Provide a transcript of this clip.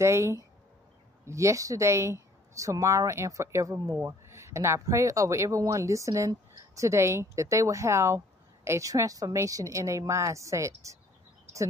Today, yesterday, tomorrow, and forevermore. And I pray over everyone listening today that they will have a transformation in a mindset to